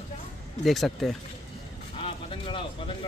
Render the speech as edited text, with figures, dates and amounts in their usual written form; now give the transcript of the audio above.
देख सकते हैं।